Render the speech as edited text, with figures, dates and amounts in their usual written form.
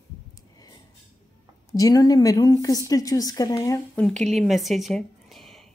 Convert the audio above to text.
जिन्होंने maroon crystal choose करा है उनके लिए मैसेज है।